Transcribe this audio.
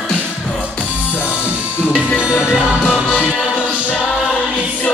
Самые трудные.